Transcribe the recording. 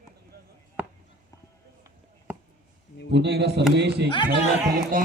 पुन्हा एकदा सर्वेश एक खेळाडू फलंदाज.